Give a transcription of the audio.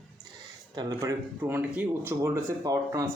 তাহলে পরে প্রমাণটা কি? উচ্চ ভোল্টেজে পাওয়ার।